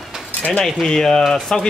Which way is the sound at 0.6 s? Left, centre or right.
Centre.